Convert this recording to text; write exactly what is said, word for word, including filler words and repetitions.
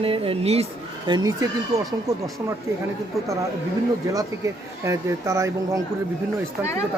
নিচ নিচে কিন্তু অসংখ্য দর্শনার্থী এখানে কিন্তু তারা বিভিন্ন জেলা থেকে আহ, যে তারা এবং রংপুরের বিভিন্ন স্থান থেকে।